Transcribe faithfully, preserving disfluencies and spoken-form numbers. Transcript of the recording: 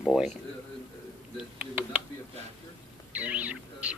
Boy. Uh, that it would not be a factor, and uh,